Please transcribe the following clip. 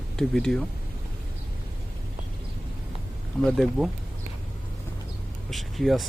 একটি ভিডিও আমরা দেখব পাশে কি আছে।